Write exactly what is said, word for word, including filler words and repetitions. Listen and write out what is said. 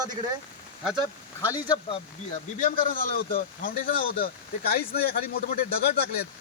तिकडे ह्याच्या खाली जे बीबीएम करण्यात आलं होतं, फाउंडेशन होतं, ते काहीच नाही. खाली मोठे मोठे दगड टाकलेत.